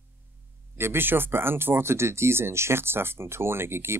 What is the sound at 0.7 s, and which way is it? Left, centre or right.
Speech, right.